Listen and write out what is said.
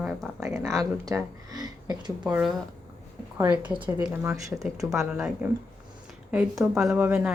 হয়, ভালো লাগে না। আলুটা একটু বড় করে কেটে দিলে মাংসতে একটু ভালো লাগে। এই তো ভালোভাবে।